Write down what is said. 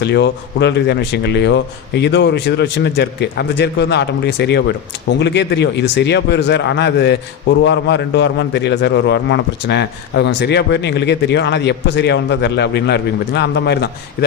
உடல் ரீதியான விஷயங்கள்லையோ ஏதோ ஒரு விஷயத்தில் ஒரு சின்ன ஜெர்க்கு, அந்த ஜெர்க்கு வந்து ஆட்டோமேட்டிக்காக சரியாக போயிடும். உங்களுக்கே தெரியும் இது சரியாக போயிடும் சார், ஆனால் அது ஒரு வாரமாக 2 வாரமானு தெரியல சார், ஒரு வாரமான பிரச்சனை, அது கொஞ்சம் சரியாக போயிடும் எங்களுக்கே தெரியும், ஆனால் அது எப்போ சரியாகும்னு தான் தெரியல அப்படின்லாம் இருப்பீங்க பார்த்தீங்களா. அந்த மாதிரி தான் இது.